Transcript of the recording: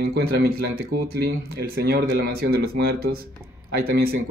Encuentra Mictlantecuhtli, el señor de la mansión de los muertos. Ahí también se